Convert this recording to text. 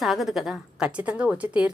ఆగదు కదా, ఖచ్చితంగా వచ్చి తీరు.